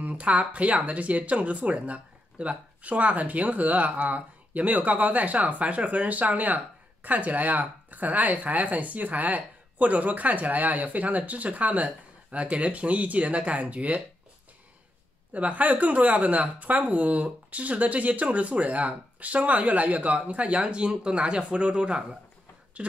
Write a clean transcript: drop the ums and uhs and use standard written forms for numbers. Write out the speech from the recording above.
他培养的这些政治素人呢，对吧？说话很平和啊，也没有高高在上，凡事和人商量，看起来呀很爱才，很惜才，或者说看起来呀也非常的支持他们，给人平易近人的感觉，对吧？还有更重要的呢，川普支持的这些政治素人啊，声望越来越高。你看杨金都拿下福州州长了，这是。